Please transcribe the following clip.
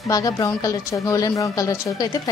బాగా brown colour వచ్చే, golden brown colour వచ్చే వరకు అయితే ఫ్రై.